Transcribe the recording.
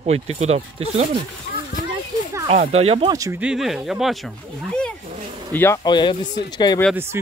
Ой, ти куди? Ти сюди прийшов? Я сюди. А, да, я бачу, йди, йди, я бачу. Угу. Ой, я десь, чекай, бо я десь свій.